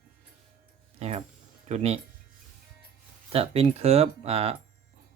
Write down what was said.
นี่ครับ จุดนี้ จะเป็น curve